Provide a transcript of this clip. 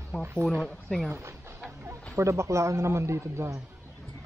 Mga puno. Kasi nga, for the baklaan na naman dito dyan.